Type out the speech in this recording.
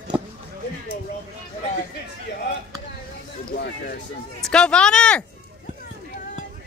Good block, Harrison. Let's go, Vonner!